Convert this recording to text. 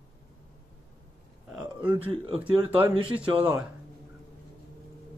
Znači, aktivira taj mišić odale.